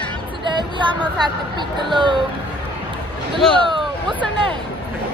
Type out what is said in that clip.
Today we almost have to pick the little, what's her name?